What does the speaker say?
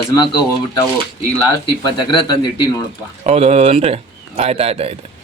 ಅಸ್ಮಾಕ ಹೋಗ್ಬಿಟ್ಟಾವು. ಈಗ ಲಾಸ್ಟ್ 20 ಎಕರೆ ತಂದು ಇಟ್ಟಿ ನೋಡಪ್ಪ. ಹೌದು, ಹೌದನ್ರಿ? ಆಯ್ತು ಆಯ್ತು ಆಯ್ತು.